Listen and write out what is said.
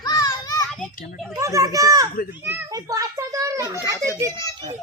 এই বাচ্চাদের হাতে।